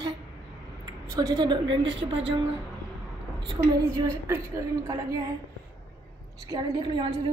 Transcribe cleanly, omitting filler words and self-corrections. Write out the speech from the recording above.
सोचा था डेंटिस्ट के पास जाऊंगा, इसको मेरी जगह से कट करके निकाला गया है। इसकी हालत देख लो, यहाँ से।